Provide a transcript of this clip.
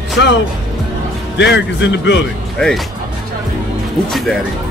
So, Derek is in the building. Hey, Hoochie Daddy.